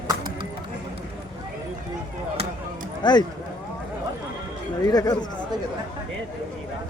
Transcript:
ఏయ్.